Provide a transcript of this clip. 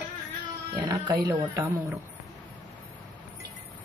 ஏன்னா கையில் ஒட்டாமல் வரும்.